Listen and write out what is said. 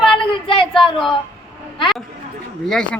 వాళ్ళకి ఇచ్చేస్తారు. Vijay.